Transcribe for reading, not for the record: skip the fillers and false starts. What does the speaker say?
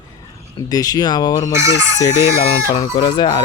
দেশীয় আবহাওয়ার মধ্যে শেডে লালন পালন করা যায়। আর।